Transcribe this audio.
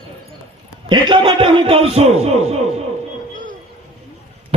એટલા માટે હું કહું છું.